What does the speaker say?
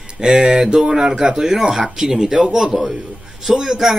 どうなるかというのをはっきり見ておこうという、そういう考